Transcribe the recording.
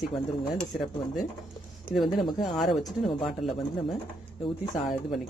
வந்துருங்க இந்த சிரப்பு வந்து. இது வந்து நமக்கு ஆற வச்சுட்டு நம்ம பாட்டிலில் வந்து நம்ம ஊற்றி இது பண்ணி.